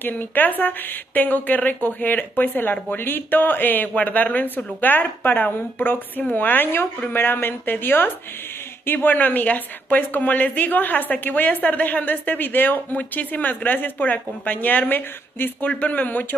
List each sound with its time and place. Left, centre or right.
0.0 s a woman's voice: left